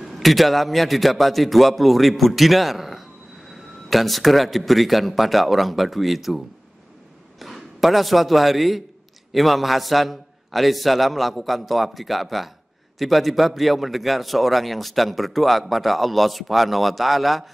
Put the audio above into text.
Di dalamnya didapati 20.000 dinar dan segera diberikan pada orang Badui itu. Pada suatu hari, Imam Hasan alaihissalam melakukan tawaf di Ka'bah. Tiba-tiba beliau mendengar seorang yang sedang berdoa kepada Allah Subhanahu wa taala.